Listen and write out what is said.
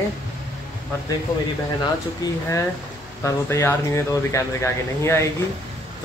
और देखो मेरी बहन आ चुकी है, पर वो तैयार नहीं हुई तो वो भी कैमरे के आगे नहीं आएगी।